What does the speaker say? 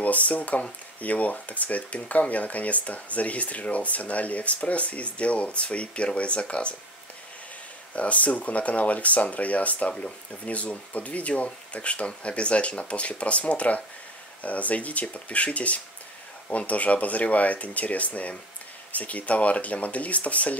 Ссылкам, его, так сказать, пинкам я наконец-то зарегистрировался на AliExpress и сделал свои первые заказы. Ссылку на канал Александра я оставлю внизу под видео, так что обязательно после просмотра зайдите, подпишитесь. Он тоже обозревает интересные всякие товары для моделистов с